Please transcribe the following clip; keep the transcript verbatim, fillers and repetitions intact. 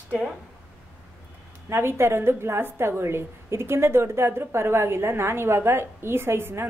ನಾವು ಈ ಥರ ಒಂದು ಗ್ಲಾಸ್ ತಗೊಳ್ಳಿ, ಇದಕ್ಕಿಂತ ದೊಡ್ಡದಾದರೂ ಪರವಾಗಿಲ್ಲ. ನಾನಿವಾಗ ಈ ಸೈಜ್ನ.